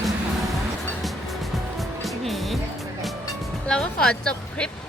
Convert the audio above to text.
อื้อหือ เราก็ขอจบคลิป